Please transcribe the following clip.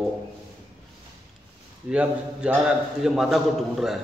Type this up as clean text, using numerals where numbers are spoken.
ये अब जा रहा है, ये मादा को ढूंढ रहा है।